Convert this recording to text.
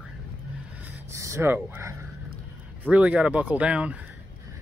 So, really got to buckle down.